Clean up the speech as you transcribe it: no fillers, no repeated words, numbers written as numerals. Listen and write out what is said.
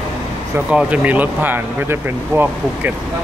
แล้วก็จะมีรถผ่านก็จะเป็นพวกภูเก็ต